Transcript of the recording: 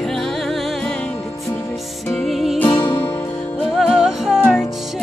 Kind, it's never seen a heart.